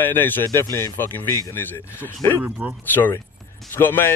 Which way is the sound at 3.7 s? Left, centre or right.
Left.